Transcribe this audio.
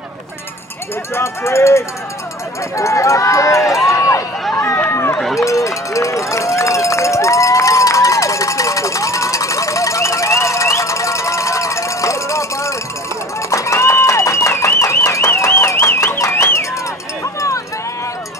Good job, Chris. Good job, Chris. Okay. Run it up, Irish.